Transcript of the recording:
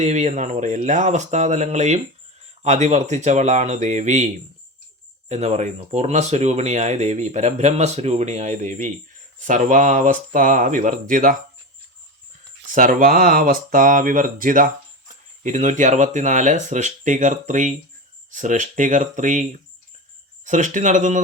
ദേവി എന്നാണ് പറയുക. എല്ലാ അവസ്ഥാതലങ്ങളെയും അതിവർത്തിച്ചവളാണ് ദേവി എന്ന് പറയുന്നു. പൂർണ്ണസ്വരൂപിണിയായ ദേവി, പരബ്രഹ്മസ്വരൂപിണിയായ ദേവി, സർവാവസ്ഥാ വിവർജിത, സർവാവസ്ഥാ വിവർജിത. 264 സൃഷ്ടികർത്രി, സൃഷ്ടികർത്രി, സൃഷ്ടി നടത്തുന്നത്.